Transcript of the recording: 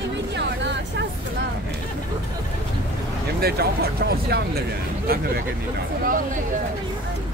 以为鸟呢，吓死了。你们得找好照相的人，咱可别给你照。然后那个。